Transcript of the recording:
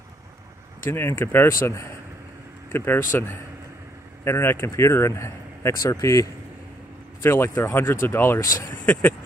In comparison, Internet Computer and XRP feel like they're hundreds of dollars.